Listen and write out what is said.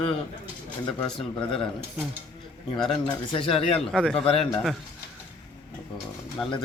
എന്റെ പേഴ്സണൽ ബ്രദറാണ്. നീ വരണ്ട, വിശേഷം അറിയാമല്ലോ, ഇപ്പൊ പറയണ്ട. അപ്പോൾ നല്ലത്.